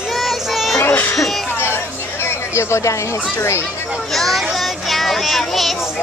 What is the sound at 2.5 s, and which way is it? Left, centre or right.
Speech, left.